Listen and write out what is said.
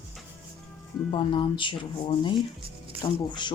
Банан червоний. Там був.